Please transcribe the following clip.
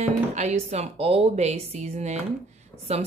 I used some Old Bay seasoning, some